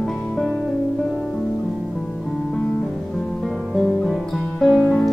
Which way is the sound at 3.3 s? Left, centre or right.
Centre.